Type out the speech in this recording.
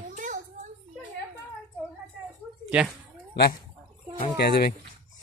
行，来，来，给这边。